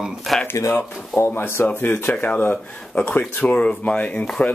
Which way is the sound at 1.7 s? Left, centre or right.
Left.